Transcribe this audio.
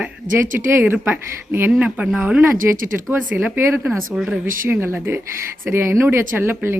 ஜெயிச்சுட்டே இருப்பேன். நீ என்ன பண்ணாலும் நான் ஜெயிச்சுட்டு இருக்கோம். சில பேருக்கு நான் சொல்கிற விஷயங்கள் அது சரியா. என்னுடைய செல்ல பிள்ளைங்க.